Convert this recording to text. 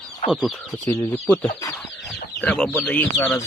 Отут оці ліліпути. Треба буде їх зараз.